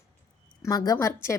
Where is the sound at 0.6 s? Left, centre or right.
Left.